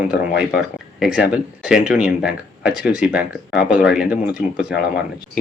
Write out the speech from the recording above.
தரும் வாய்ப்பாக இருக்கும். Example central union bank, HDFC bank 40 ரூபாயிலேருந்து 334 மாறினுச்சு.